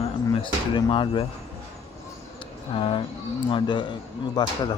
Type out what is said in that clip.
মিস্ত্রি মারবে। আর মধ্যে বাসটা।